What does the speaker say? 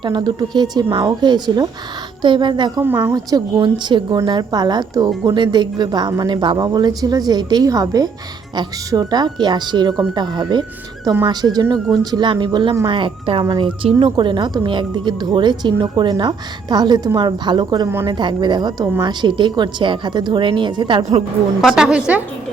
না দুটো খেয়েছি, মাও খেয়েছিল। তো এবার দেখো মা হচ্ছে গুনছে, গোনার পালা। তো গুনে দেখবে বা মানে বাবা বলেছিল যে এটাই হবে 100টা কি 80 এরকমটা হবে। তো মা সেই জন্য গুনছিল। আমি বললাম মা একটা মানে চিহ্ন করে নাও, তুমি একদিকে ধরে চিহ্ন করে নাও, তাহলে তোমার ভালো করে মনে থাকবে। দেখো তো মা সেটাই করছে, এক হাতে ধরে নিয়েছে, তারপর গুনছে। কটা হয়েছে?